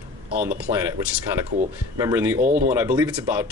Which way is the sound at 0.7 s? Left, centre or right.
Right.